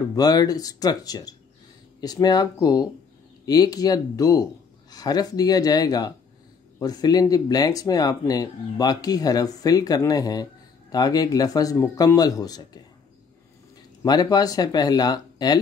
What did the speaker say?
Word structure. इसमें आपको एक या दो हरफ दिया जाएगा और fill in the blanks में आपने बाकी हरफ फिल करने हैं ताकि एक लफ्ज़ मुकम्मल हो सके। हमारे पास है पहला।